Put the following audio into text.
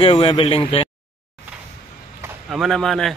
हुए हैं बिल्डिंग पे, अमन अमान है।